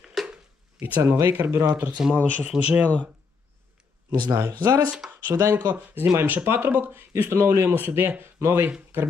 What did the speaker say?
І це новий карбюратор, це мало що служило. Не знаю. Зараз швиденько знімаємо ще патрубок і встановлюємо сюди новий карбюратор.